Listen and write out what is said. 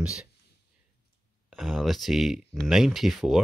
Let's see, 94.